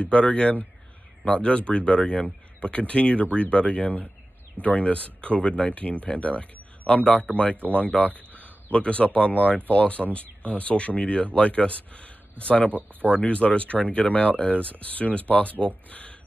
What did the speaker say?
Better again, not just breathe better again, but continue to breathe better again during this COVID-19 pandemic. I'm Dr. Mike, the Lung Doc. Look us up online, follow us on social media, like us, sign up for our newsletters, trying to get them out as soon as possible.